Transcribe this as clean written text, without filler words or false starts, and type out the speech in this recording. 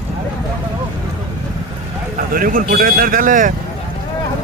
दोन्ही कोण फोटो येत नाही त्याला.